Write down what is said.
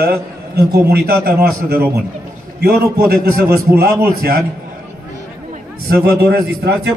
În comunitatea noastră de români. Eu nu pot decât să vă spun la mulți ani, să vă doresc distracție.